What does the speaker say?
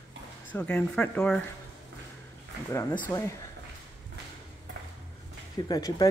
So again, front door, go down this way. So you've got your